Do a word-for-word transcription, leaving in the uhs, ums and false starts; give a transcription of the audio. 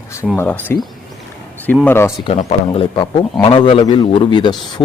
சிம்ம ராசி. சிம்ம ராசிக்கான பலன்களை பார்ப்போம். மனதளவில் ஒருவித.